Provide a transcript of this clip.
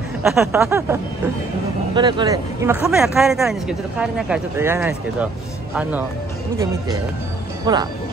これ、今カメラ変えれたらいいんですけど、ちょっと変えれないからちょっとやらないですけど、見て見て。ほら。